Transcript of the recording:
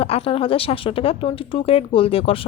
18,700 টাকা, 22 carat gold দিয়ে করা।